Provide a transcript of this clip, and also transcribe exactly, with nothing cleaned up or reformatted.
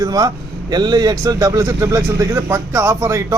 இருக்குதுமா. L, X L, double X L, triple X L இருக்குது. பக்கா offer item.